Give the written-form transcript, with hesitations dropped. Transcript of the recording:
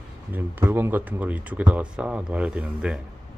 이제 물건 같은 걸 이쪽에다가 쌓아 놔야 되는데.